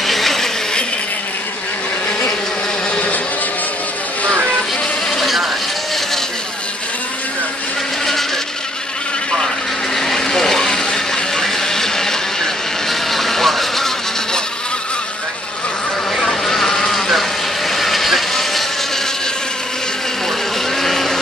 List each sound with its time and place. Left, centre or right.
0.0 s a sound: centre
2.9 s a sound: left
5.1 s vehicle: centre
9.9 s vehicle: centre
16.2 s vehicle: centre
20.8 s vehicle: centre